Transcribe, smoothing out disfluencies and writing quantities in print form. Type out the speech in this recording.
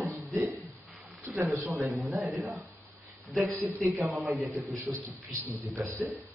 L'idée, toute la notion de la Emouna, elle est là. D'accepter qu'à un moment il y a quelque chose qui puisse nous dépasser.